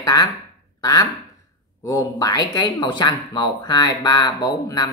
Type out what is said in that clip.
8 8 gồm 7 cái màu xanh, 1 2 3 4 5.